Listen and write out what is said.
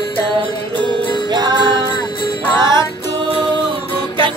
Terluka, aku bukan.